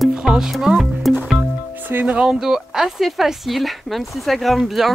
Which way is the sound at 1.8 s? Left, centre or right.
Right.